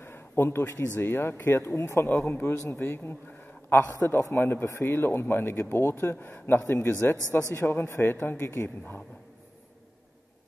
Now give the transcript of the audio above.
Und durch die Seher, kehrt um von euren bösen Wegen, achtet auf meine Befehle und meine Gebote nach dem Gesetz, das ich euren Vätern gegeben habe.